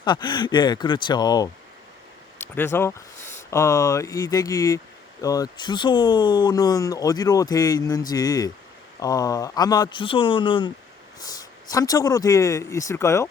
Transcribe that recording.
예, 그렇죠. 그래서 이 댁이 주소는 어디로 되어 있는지 아마 주소는 삼척으로 되어 있을까요?